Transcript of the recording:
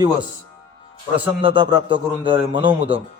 दिवस प्रसन्नता प्राप्त करून देणारे मनोमुदम.